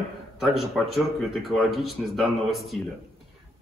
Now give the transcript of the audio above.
также подчеркивает экологичность данного стиля.